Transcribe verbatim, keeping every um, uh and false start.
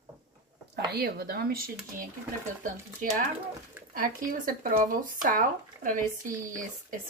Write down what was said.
Aí eu vou dar uma mexidinha aqui pra ver o tanto de água. Aqui você prova o sal pra ver se esse, esse